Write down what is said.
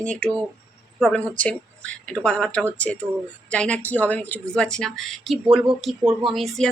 নিয়ে একটু প্রবলেম হচ্ছে, একটু কথাবার্তা হচ্ছে। তো জানি না কী হবে, আমি কিছু বুঝতে পারছি না কি বলবো কি করবো। আমি।